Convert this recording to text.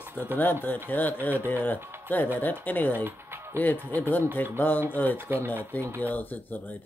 That's an advert here. Oh dear. Sorry about that. Anyway, it wouldn't take long. Oh, it's gone now. Thank you. It's alright.